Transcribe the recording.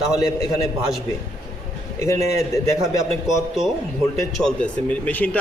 তাহলে এখানে ভাসবে, এখানে দেখাবে আপনি কত ভোল্টেজ চলতেছে মেশিনটা।